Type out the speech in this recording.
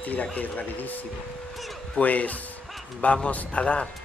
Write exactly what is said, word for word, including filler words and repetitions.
Tira, que es rapidísimo. Pues vamos a dar.